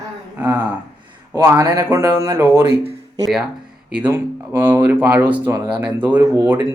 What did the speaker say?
ആ ഓ, ആനേനെ കൊണ്ടുപോകുന്ന ലോറി. ഇതും ഒരു പാഴ്വസ്തുവാണ്. കാരണം എന്തോ ഒരു ബോർഡിന്റെ.